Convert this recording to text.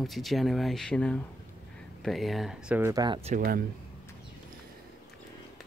Multi-generational. But yeah, so we're about to